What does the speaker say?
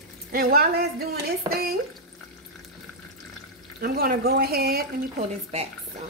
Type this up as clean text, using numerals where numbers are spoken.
And while that's doing this thing, I'm going to go ahead, let me pull this back some.